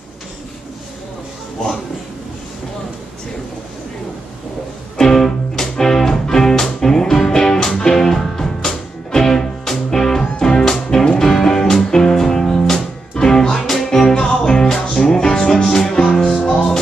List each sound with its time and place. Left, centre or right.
4.9 s music: centre
7.7 s music: left
8.0 s music: centre